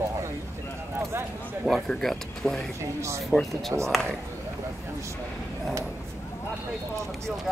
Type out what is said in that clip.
Walker got to play 4th of July.